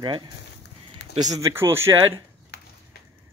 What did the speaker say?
Right? This is the cool shed.